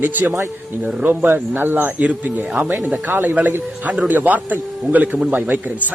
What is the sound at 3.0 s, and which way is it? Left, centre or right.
A man's voice, right.